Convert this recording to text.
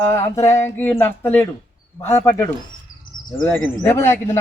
అంతరాయానికి నడతలేడు, బాధపడ్డాడు, దెబ్బ తాకింది.